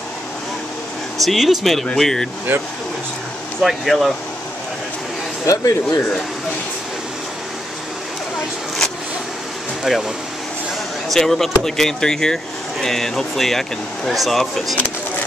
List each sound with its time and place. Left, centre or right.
1.2 s speech: centre
3.6 s speech: centre
5.5 s speech: left
9.9 s speech: centre
11.1 s speech: centre